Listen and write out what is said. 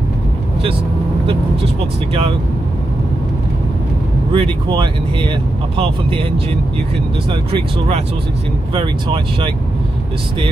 Just wants to go. Really quiet in here, apart from the engine. There's no creaks or rattles. It's in very tight shape. The steering.